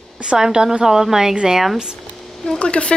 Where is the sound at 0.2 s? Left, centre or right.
Right; by 1.8 s centre.